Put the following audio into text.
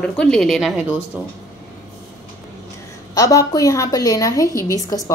को ले लेना है दोस्तों। अब आपको यहाँ पर लेना है हिबिस्कस।